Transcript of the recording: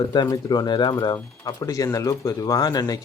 બધા મિત્રોને રામ રામ. આપણી ચેનલ ઉપર વાહન અને